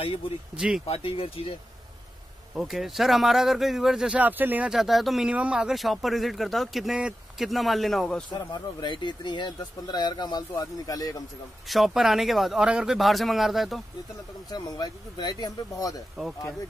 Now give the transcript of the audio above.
आइए पूरी जी party wear चीजें। ओके सर, हमारा अगर कोई व्यूअर जैसे आपसे लेना चाहता है तो मिनिमम अगर शॉप पर विजिट करता है तो कितना माल लेना होगा उसको? सर हमारे पास वैरायटी इतनी है, 10-15 हजार का माल तो आदमी निकालेगा कम से कम शॉप पर आने के बाद। और अगर कोई बाहर से मंगाता है तो इतना तो कम से कम मंगवाए, क्योंकि वैरायटी हम पे बहुत है। ओके। आदमी।